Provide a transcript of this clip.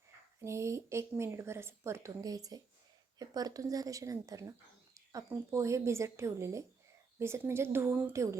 आणि एक मिनिटभर असं परतून घ्यायचं आहे. हे परतून झाल्याच्यानंतर ना आपण पोहे भिजत ठेवलेले, भिजत म्हणजे धुवून ठेवले.